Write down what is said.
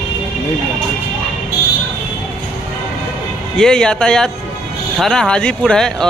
ये यातायात थाना हाजीपुर है।